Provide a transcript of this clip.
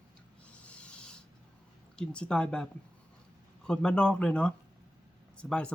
กิ๋นสไตล์แบบคนบ้านนอกเลยเนาะ สบาย